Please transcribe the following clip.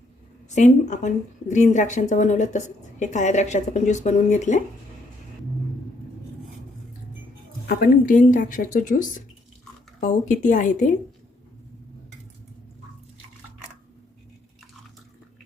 Same आपण green द्राक्षांचं बनवलं तसंच हे काळ्या द्राक्षाचं पण ज्यूस बनवून घेतलं आहे. आपण ग्रीन द्राक्षाचं ज्यूस पाहू किती आहे ते.